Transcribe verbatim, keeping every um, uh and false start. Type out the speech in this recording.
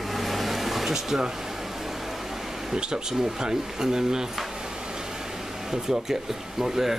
I've just uh, mixed up some more paint, and then uh, hopefully I'll get the, like there.